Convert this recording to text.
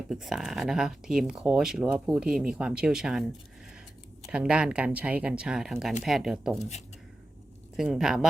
ปรึกษานะคะ ทีมโค้ชหรือว่าผู้ที่มีความเชี่ยวชาญ ทางด้านการใช้กัญชาทางการแพทย์โดยตรง ซึ่งถามว่า